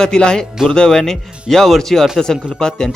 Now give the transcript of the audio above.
आहे. दुर्दैवाने यावर्षी अर्थसंकल्पात त्यांच्या.